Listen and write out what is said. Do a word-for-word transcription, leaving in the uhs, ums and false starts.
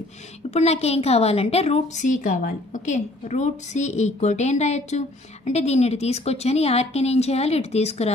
ఇప్పుడు నాకేం కావాలంటే రూట్ సి కావాలి. Okay, root C equal to ఏం రాయొచ్చు అంటే దీన్ని ఇటు తీసుకొచ్చాను, ఈ ఆర్కేని ఏం చేయాలి, ఇటు తీసుకురా.